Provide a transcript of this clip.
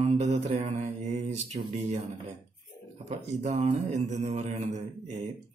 എത്രയാണ്? A is to D ആണല്ലേ. അപ്പൊ ഇതാണ് എന്തെന്ന് പറയണത്? എ.